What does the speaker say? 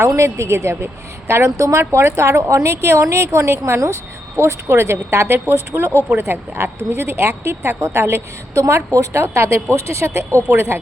ডাউনের দিকে যাবে, কারণ তোমার পরে তো আরও অনেকে অনেক অনেক মানুষ পোস্ট করে যাবে, তাদের পোস্টগুলো ওপরে থাকবে। আর তুমি যদি অ্যাক্টিভ থাকো তাহলে তোমার পোস্টটাও তাদের পোস্টের সাথে ওপরে থাকবে।